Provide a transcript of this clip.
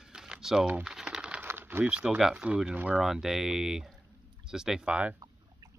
So we've still got food, and we're on day, is this day 5?